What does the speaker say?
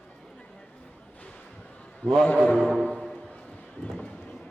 Waheguru.